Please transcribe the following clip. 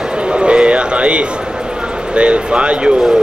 A raíz del fallo